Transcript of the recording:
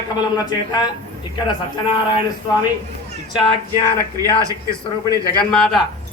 కమలముల చేత ఇక్కడ సత్యనారాయణ స్వామి ఇచ్ఛాజ్ఞాన క్రియాశక్తి స్వరూపిణి జగన్మాత.